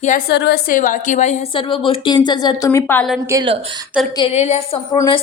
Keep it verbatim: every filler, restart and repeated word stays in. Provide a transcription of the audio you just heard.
या सर्व सेवा किंवा ह्या सर्व गोष्टींचं जर तुम्ही पालन केलं तर केलेल्या संपूर्ण.